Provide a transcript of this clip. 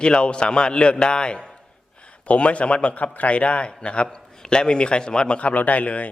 ที่เราสามารถเลือกได้ ผมไม่สามารถบังคับใครได้นะครับ และไม่มีใครสามารถบังคับเราได้เลย